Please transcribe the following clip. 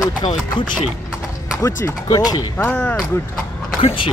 We call it Kuchi. Kuchi. Kuchi. Oh, ah, good. Kuchi.